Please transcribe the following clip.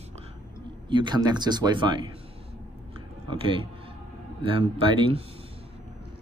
You connect this Wi-Fi. Okay, then binding.